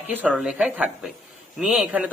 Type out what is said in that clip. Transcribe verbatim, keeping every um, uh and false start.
একই সরলরেখায় থাকবে। নিয়ে এখানে।